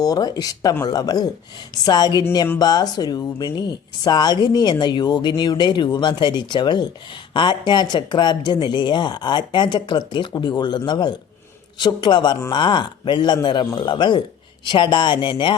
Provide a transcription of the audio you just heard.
ഇഷ്ടമുള്ളവൾ. സാഗിന്യംബാ സ്വരൂപിണി, സാഗിനി എന്ന യോഗിനിയുടെ രൂപം ധരിച്ചവൾ. ആജ്ഞാചക്രാബ്ജ നിലയ, ആജ്ഞാചക്രത്തിൽ കുടികൊള്ളുന്നവൾ. ശുക്ലവർണ്ണ, വെള്ള നിറമുള്ളവൾ. ഷഡാനന,